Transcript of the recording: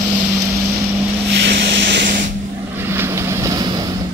(no speech)